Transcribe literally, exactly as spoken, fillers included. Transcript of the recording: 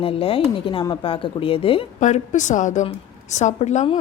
சேனலில் இன்றைக்கி நாம் பார்க்கக்கூடியது பருப்பு சாதம். சாப்பிடலாமா?